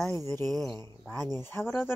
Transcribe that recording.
아이들이 많이 사그러들.